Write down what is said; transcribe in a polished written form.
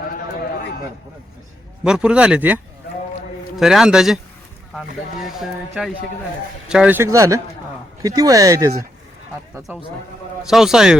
भरपूर झाले ते तरी अंदाजे? अंदाजे एक 40 एक झाले. 40 एक झालं. किती वय आहे त्याचं? आत्ता चौसा. चौसा आहे.